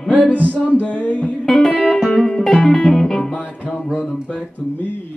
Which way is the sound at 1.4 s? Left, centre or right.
Centre.